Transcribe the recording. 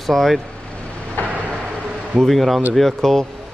Side, moving around the vehicle.